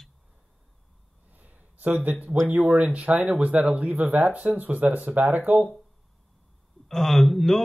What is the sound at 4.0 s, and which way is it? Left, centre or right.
Speech, right.